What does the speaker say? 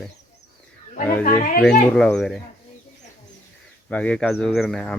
म्हणजे वेंगुर्ला वगैरे. बाकी काजू वगैरे नाही.